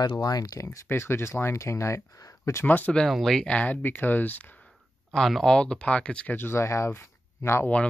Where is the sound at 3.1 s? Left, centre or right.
Centre.